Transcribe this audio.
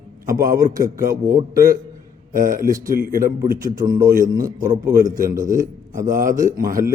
അപ്പോൾ അവർക്കൊക്കെ വോട്ട് ലിസ്റ്റിൽ ഇടം പിടിച്ചിട്ടുണ്ടോ എന്ന് ഉറപ്പുവരുത്തേണ്ടത് അതാത് മഹല്ല്.